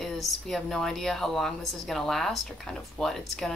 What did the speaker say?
Is we have no idea how long this is going to last or kind of what it's going